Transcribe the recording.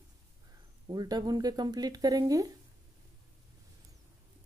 उल्टा बुन के कंप्लीट करेंगे।